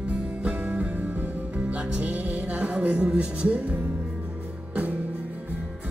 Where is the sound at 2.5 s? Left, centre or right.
Right.